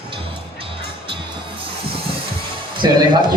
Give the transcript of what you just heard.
เชิญเลยครับ